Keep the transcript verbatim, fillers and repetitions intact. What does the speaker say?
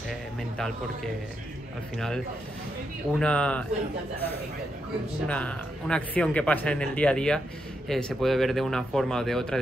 eh, mental, porque al final una, una, una acción que pasa en el día a día eh, se puede ver de una forma o de otra.